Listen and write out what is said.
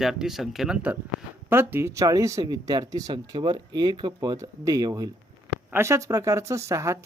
विद्यार्थी संख्येनंतर प्रति 40 विद्यार्थी संख्येवर एक पद देय होईल. अशाच प्रकारचं 6.